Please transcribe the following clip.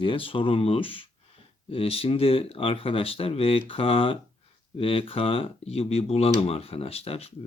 Diye sorulmuş. Şimdi arkadaşlar VK'yı bir bulalım arkadaşlar.